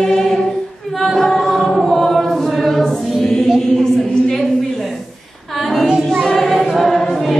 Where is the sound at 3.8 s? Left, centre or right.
Centre.